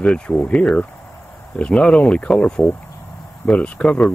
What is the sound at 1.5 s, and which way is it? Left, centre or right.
Speech, centre.